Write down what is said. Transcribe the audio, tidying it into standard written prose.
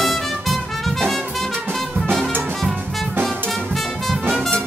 (no speech)